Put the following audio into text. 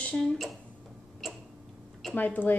My blade.